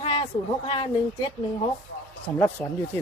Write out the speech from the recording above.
065 065 1716 สำหรับสวนอยู่ที่